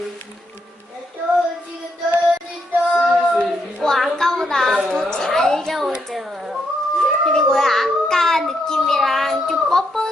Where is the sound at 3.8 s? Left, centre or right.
Centre.